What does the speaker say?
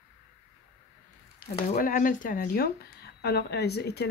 هذا هو العمل تاعنا اليوم. Alors أعزائي.